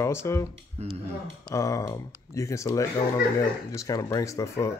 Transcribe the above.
Also, you can select on them and they'll just kind of bring stuff up.